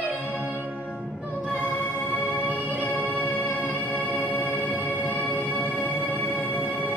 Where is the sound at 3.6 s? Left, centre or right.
Right.